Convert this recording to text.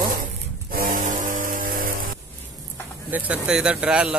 देख सकते हैं इधर ड्रायर।